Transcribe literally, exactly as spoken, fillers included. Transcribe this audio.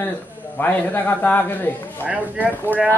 වයසට කතා කරේ. වයසට.